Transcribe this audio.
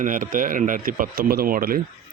നേരത്തെ 2019 മോഡൽ.